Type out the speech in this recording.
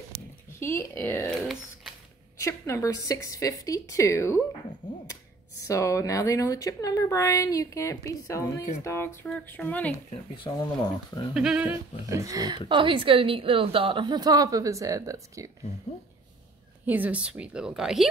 He is chip number 652. So now they know the chip number, Brian. You can't be selling these dogs for extra money. Can't be selling them off. Okay. Oh, he's got a neat little dot on the top of his head. That's cute. He's a sweet little guy. He